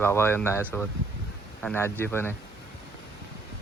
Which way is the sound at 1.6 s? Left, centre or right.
Centre.